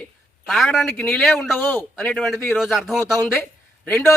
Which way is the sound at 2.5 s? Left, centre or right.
Centre.